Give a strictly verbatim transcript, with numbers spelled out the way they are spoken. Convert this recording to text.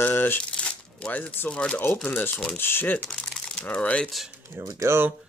Why is it so hard to open this one? Shit. Alright, here we go.